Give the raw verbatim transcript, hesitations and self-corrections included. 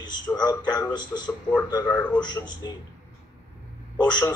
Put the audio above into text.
To help canvass the support that our oceans need. Oceans.